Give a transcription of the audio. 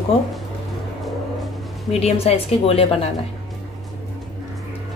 को medium size के गोले बनाना है।